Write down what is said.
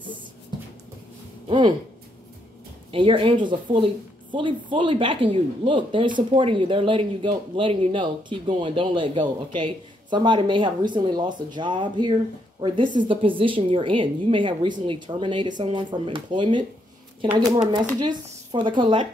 And your angels are fully, fully, fully backing you. Look, they're supporting you. They're letting you go, letting you know, keep going. Don't let go, okay? Somebody may have recently lost a job here, or this is the position you're in. You may have recently terminated someone from employment. Can I get more messages for the collective?